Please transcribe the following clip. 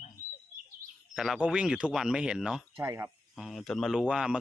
แต่เราก็วิ่งอยู่ทุกวันไม่เห็นเนาะ ใช่ครับ อ๋อจนมารู้ว่าเมื่อ